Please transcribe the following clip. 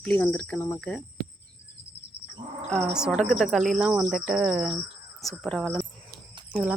வந்திருக்கு நமக்கு. சொடக்கு தக்காளிலாம் வந்துட்டு சூப்பராக இதெல்லாம்.